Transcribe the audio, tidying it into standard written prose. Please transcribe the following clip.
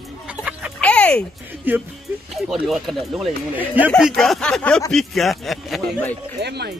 Hey! Ye pika, ye pika. Mike. Eh, Mike.